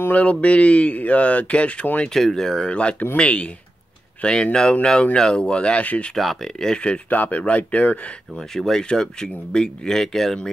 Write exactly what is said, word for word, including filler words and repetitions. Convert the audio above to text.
Little bitty uh, catch twenty-two there, like me, saying no, no, no. Well, that should stop it. It should stop it right there. And when she wakes up, she can beat the heck out of me.